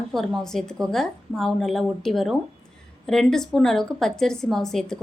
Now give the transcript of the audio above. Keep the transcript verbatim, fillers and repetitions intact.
Cornflour மாவு சேர்த்துக்கோங்க. மாவு நல்லா ஒட்டி வரும். ரெண்டு ஸ்பூன் அளவுக்கு பச்சரிசி மாவு சேர்த்துக்கோங்க.